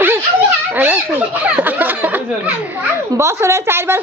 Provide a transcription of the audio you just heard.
বছরে চারবার।